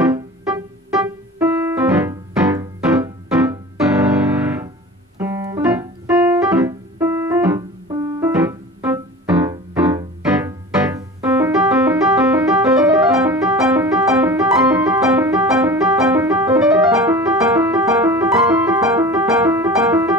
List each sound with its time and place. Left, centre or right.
0.1 s music: centre
4.4 s piano: centre